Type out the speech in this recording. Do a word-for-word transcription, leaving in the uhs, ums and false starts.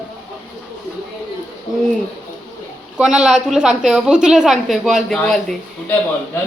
हम्म. कोणाला? तुला सांगतोय बाबू, तुला सांगतोय, बॉल दे, बॉल दे. कुठे बॉल?